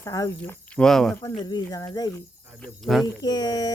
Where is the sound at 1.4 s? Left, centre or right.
Left.